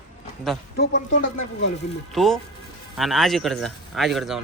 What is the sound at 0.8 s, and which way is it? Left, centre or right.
Speech, left.